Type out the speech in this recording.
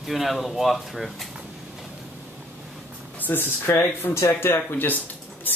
Doing our little walkthrough. So this is Craig from Tech Deck. We just